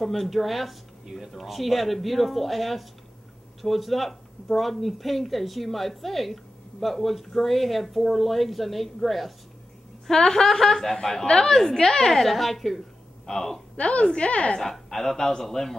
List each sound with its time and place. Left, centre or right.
0.0 s a woman's voice: centre
13.7 s a woman's voice: left
14.6 s speech: centre